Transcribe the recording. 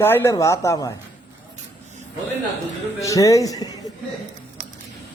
ডাইলের ভাত আমায় সেই।